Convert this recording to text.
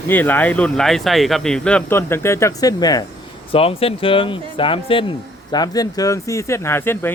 มีหลายรุ่นหลายไส้ครับนี่เริ่มต้นตั้งแต่จักเส้นแม่2เส้นเคิง3เส้น3เส้นเคิง4เส้น5เส้นไป